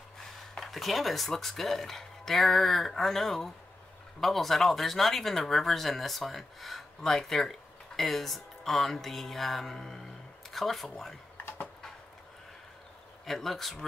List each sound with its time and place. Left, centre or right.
0.6 s speech: centre
11.3 s a sound: left
13.2 s speech: centre